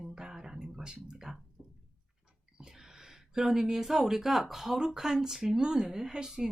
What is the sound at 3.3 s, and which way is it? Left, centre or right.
A woman's voice, centre.